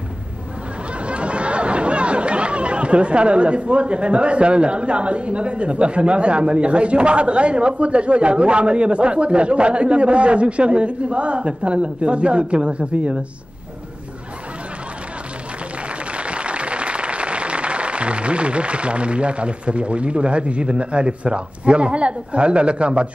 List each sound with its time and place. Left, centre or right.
1.0 s chatter: right
16.1 s applause: right